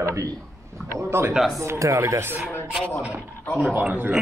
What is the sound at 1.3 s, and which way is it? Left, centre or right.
Speech, centre.